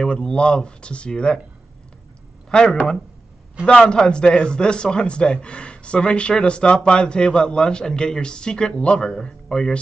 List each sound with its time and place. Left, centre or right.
0.0 s a man's voice: centre
2.5 s a man's voice: centre
3.9 s a man's voice: centre